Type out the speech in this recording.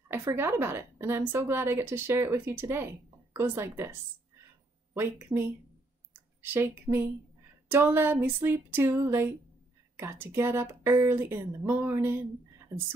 I forgot about it, and I'm so glad I get to share it with you today. It goes like this. Wake me, shake me, don't let me sleep too late. Got to get up early in the morning and